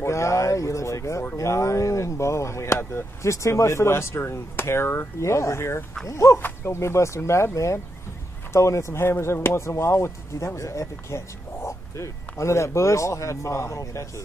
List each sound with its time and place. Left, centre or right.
0.0 s speech: left
6.0 s speech: left
6.3 s speech: left